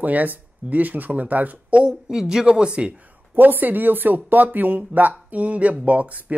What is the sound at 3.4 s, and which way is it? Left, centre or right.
Speech, right.